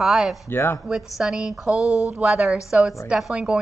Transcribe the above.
Yeah. With sunny, cold weather. So it's definitely going